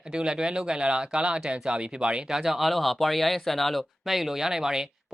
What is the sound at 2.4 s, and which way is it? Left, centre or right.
Speech, centre.